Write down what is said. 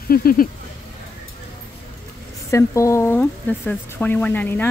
Simple. This is $21.99.